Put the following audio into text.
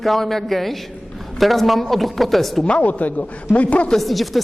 Jak gęś, teraz mam odruch protestu. Mało tego, mój protest idzie w tę